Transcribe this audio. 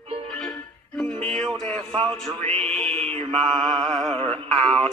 Beautiful dreamer out.